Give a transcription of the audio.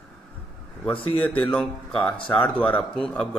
वसीय तेलों का क्षार द्वारा पूर्ण।